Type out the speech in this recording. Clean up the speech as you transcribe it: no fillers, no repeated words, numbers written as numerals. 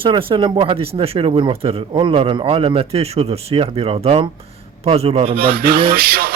Sallallahu aleyhi ve sellem bu hadisinde şöyle buyurmaktadır. Onların alameti şudur. Siyah bir adam, pazularından biri.